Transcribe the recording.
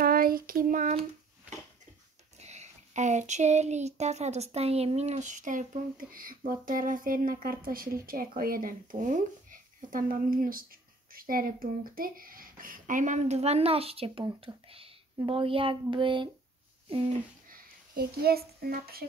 Jaki mam. Czyli tata dostanie minus 4 punkty, bo teraz jedna karta się liczy jako jeden punkt. Tata ma minus 4 punkty, a ja mam 12 punktów, bo jakby jak jest na przykład.